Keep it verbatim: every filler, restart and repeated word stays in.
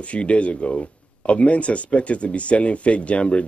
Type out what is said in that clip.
A few days ago of men suspected to be selling fake JAMB.